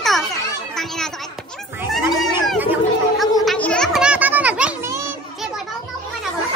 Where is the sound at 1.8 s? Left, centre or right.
Centre.